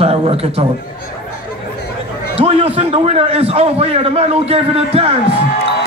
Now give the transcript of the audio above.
Try to work it out. Do you think the winner is over here? The man who gave you the dance?